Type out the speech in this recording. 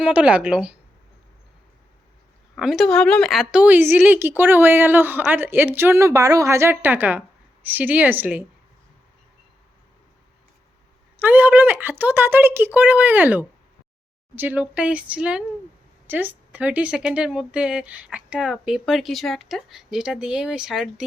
মতো লাগলো। আমি তো ভাবলাম এত ইজিলি কী করে হয়ে গেল, আর এর জন্য 12,000 টাকা, সিরিয়াসলি। আমি ভাবলাম এত তাড়াতাড়ি কী করে হয়ে গেল। যে লোকটা এসেছিলেন, জাস্ট 30 সেকেন্ডের মধ্যে একটা পেপার কিছু একটা যেটা দিয়ে ওই শার্ট দিয়ে।